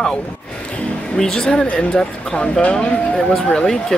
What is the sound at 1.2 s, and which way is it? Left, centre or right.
Speech, centre.